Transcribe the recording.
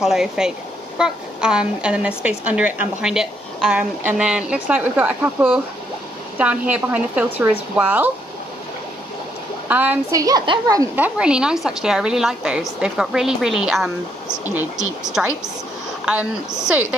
Hollow fake rock, and then there's space under it and behind it. And then looks like we've got a couple down here behind the filter as well. So yeah, they're really nice actually. I really like those. They've got really, really you know, deep stripes. So